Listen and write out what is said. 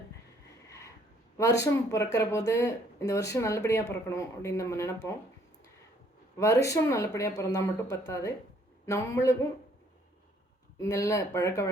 வருஷம் பிறக்கிற போது இந்த வருஷம் நல்லபடியாக பிறக்கணும் அப்படின்னு நம்ம நினைப்போம். வருஷம் நல்லபடியாக பிறந்தால் மட்டும் பத்தாது, நம்மளுக்கும் நல்ல பழக்க.